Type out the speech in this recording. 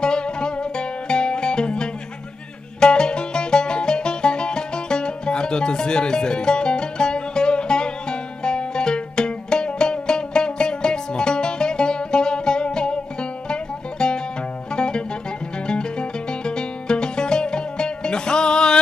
Ebdo tu zêrê zerî. Bisma.